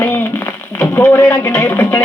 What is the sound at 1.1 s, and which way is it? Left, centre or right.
Speech, left.